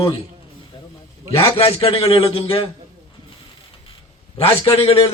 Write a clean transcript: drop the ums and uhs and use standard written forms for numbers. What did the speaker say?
ಹೋಗಿ. ಯಾಕೆ ರಾಜಕಾರಣಿಗಳು ಹೇಳೋದು ನಿಮಗೆ? ರಾಜಕಾರಣಿಗಳು.